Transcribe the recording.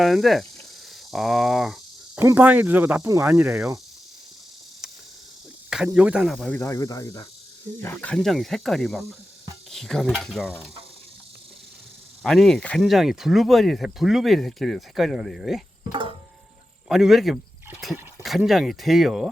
하는데, 아, 곰팡이도 저거 나쁜 거 아니래요. 여기다 놔봐, 여기다, 여기다, 여기다. 야, 간장 색깔이 막 기가 막히다. 아니, 간장이 블루베리 색깔이 나네요. 예? 아니, 왜 이렇게 간장이 돼요?